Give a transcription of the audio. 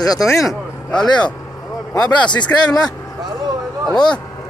Já estão indo? Valeu. Um abraço, se inscreve lá. Falou, é nóis. Alô?